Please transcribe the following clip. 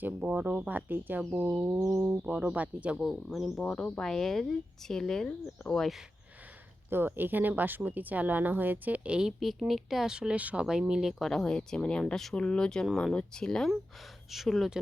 বড় ভাতিজা বউ, বড় ভাতিজা বউ মানে বড় ভাইয়ের ছেলের ওয়াইফ। তো এখানে বাসমতি চাল আনা হয়েছে। এই পিকনিকটা আসলে সবাই মিলে করা হয়েছে, মানে আমরা 16 জন মানুষ ছিলাম, 16 জন।